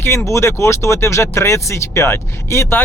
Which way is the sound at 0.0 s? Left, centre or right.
Left.